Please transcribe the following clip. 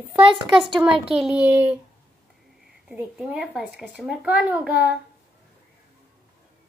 First customer के लिए। तो देखते हैं मेरा फर्स्ट कस्टमर कौन होगा।